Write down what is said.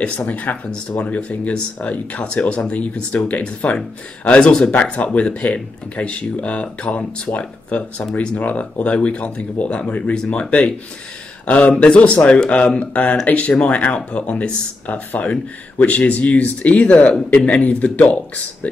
If something happens to one of your fingers, you cut it or something, you can still get into the phone. It's also backed up with a pin in case you can't swipe for some reason or other, although we can't think of what that reason might be. There's also an HDMI output on this phone, which is used either in any of the docks that